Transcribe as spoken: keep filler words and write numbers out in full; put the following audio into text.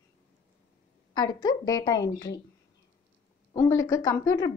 அடுத்து data entry. உங்களுக்கு computer.